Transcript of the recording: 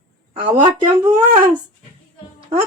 আবার টেম্পু মাছ?